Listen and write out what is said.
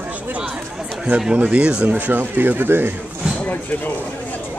Had one of these in the shop the other day.